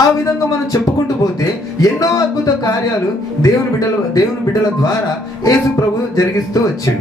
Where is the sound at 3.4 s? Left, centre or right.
Left.